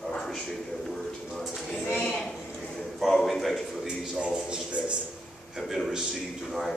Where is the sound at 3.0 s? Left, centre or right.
Centre.